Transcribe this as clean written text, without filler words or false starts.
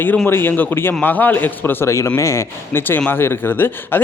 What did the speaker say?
இருமுறை இயங்கக்கூடிய மகால் எக்ஸ்பிரஸ் ரயிலுமே நிச்சயமாக இருக்கிறது. அதே.